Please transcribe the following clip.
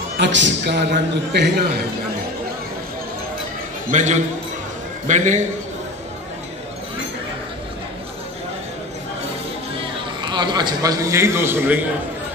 अक्स का रंग पहना है मैंने, अच्छा बस यही दो सुन रही हूँ।